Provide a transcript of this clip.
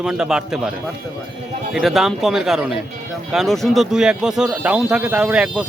পরিমাণটা বাড়তে পারে। বাড়তে পারে। এটা দাম কমের কারণে, কারণ রসুন তো 2-1 বছর ডাউন থাকে, তারপরে এক বছর।